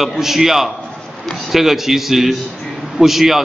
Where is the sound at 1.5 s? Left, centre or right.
Centre.